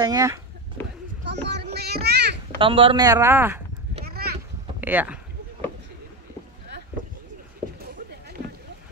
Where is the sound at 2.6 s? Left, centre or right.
Centre.